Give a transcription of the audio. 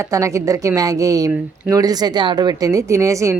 తనకిద్దరికి Maggi noodles అయితే order పెట్టింది. తినేసి.